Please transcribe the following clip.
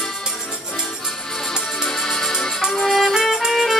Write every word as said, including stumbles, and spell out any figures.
(no speech)